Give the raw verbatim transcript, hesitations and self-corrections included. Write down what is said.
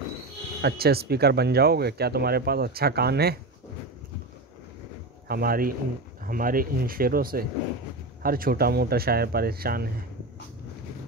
अच्छे स्पीकर बन जाओगे? क्या तुम्हारे पास अच्छा कान है? हमारी इन, हमारे इन शेरों से हर छोटा मोटा शायर परेशान है।